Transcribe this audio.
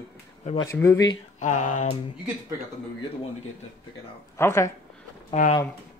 I watch a movie. You get to pick out the movie. You're the one to get to pick it out. Okay.